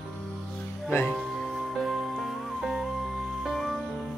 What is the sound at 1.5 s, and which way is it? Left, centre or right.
Music, centre.